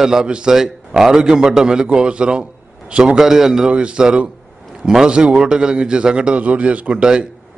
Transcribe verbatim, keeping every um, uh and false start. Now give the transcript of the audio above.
లాభిస్తాయి. ఆరోగ్యం పట్ల మెలకు అవసరం. శుభకార్యాలు నిర్వహిస్తారు. మనసుకు ఊరట కలిగించే సంఘటనలు చోటు చేసుకుంటాయి.